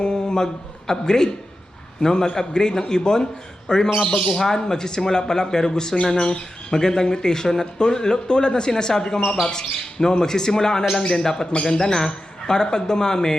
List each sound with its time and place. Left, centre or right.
0.0 s a man's voice: left
4.0 s speech: left
4.3 s speech: centre